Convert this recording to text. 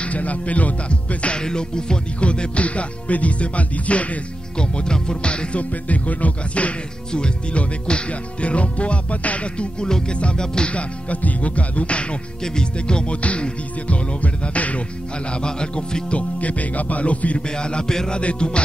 Hincha las pelotas, pensar en los bufón, hijo de puta. Me dice maldiciones, cómo transformar esos pendejos en ocasiones. Su estilo de cumbia, te rompo a patadas tu culo que sabe a puta. Castigo cada humano que viste como tú, diciendo lo verdadero. Alaba al conflicto que pega palo firme a la perra de tu madre.